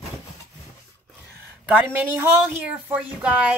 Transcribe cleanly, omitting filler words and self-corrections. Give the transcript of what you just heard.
Got a mini haul here for you guys.